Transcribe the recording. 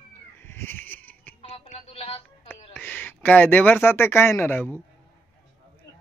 हम अपना दुल्हा संग रह। काहे देवर साथे काहे न रहबू?